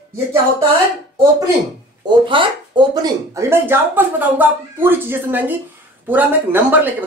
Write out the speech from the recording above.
ये क्या होता है? Opening, O for opening. अभी मैं एग्जाम्पल्स बताऊंगा, आपको पूरी चीजें समझाएंगी, पूरा मैं एक नंबर लेके।